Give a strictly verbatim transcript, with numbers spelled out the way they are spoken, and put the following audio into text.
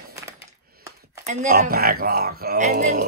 And then A backlog. Oh. And then.